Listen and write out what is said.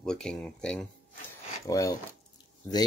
looking thing. Well, they